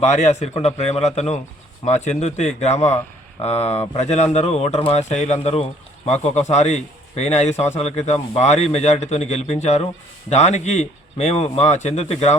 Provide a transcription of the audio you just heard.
భార్య సిరికొండ ప్రేమలతను మా చందుర్తి గ్రామ ప్రజలందరూ, ఓటర్ మహాశయులందరూ మాకు ఒకసారి పోయిన 5 సంవత్సరాల క్రితం భారీ మెజారిటీతో గెలిపించారు. దానికి మేము మా చందుర్తి గ్రామ